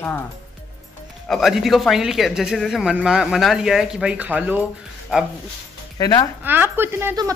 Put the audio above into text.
हाँ, अब अदिति को फाइनली जैसे जैसे मना लिया है कि भाई खा लो अब, है ना? आपको इतना है तो।